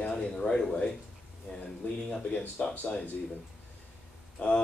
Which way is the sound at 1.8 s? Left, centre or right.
Left.